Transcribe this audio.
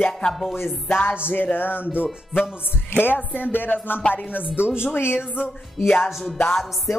Acabou exagerando. Vamos reacender as lamparinas do juízo e ajudar o seu